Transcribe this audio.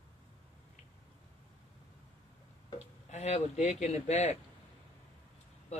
I have a deck in the back, but